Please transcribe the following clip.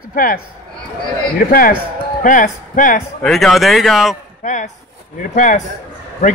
Pass. You need a pass. Pass. Pass. There you go. There you go. Pass. You need a pass. Break.